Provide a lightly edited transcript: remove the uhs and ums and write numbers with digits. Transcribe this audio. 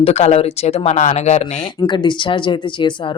కలవరిచ్చేది మా నాన్నగారిని. ఇంకా డిశ్చార్జ్ అయితే చేశారు.